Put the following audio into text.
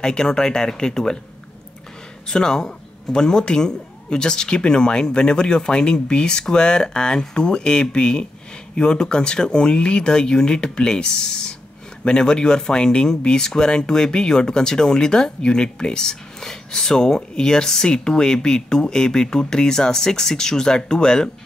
I cannot write directly 12. So now one more thing you just keep in your mind, whenever you are finding b square and 2ab, you have to consider only the unit place. Whenever you are finding b square and 2ab, you have to consider only the unit place. So here see 2ab, 2ab, 2 3s are 6, 6 2s are 12.